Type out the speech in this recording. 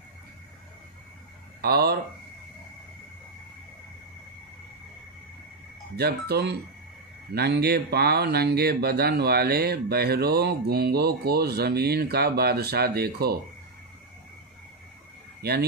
और जब तुम नंगे पांव नंगे बदन वाले बहरों गूंगों को ज़मीन का बादशाह देखो, यानी।